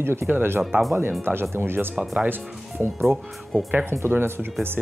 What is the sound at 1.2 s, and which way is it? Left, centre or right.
Speech, right.